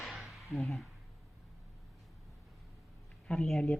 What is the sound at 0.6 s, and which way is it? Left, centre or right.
Speech, centre.